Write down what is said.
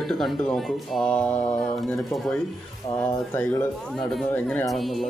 കണ്ടു നോക്കൂ. ഞാനിപ്പോൾ പോയി തൈകൾ നടുന്നത് എങ്ങനെയാണെന്നുള്ളത്.